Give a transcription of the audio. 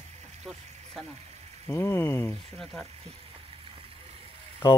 Dur sana. Şunu da.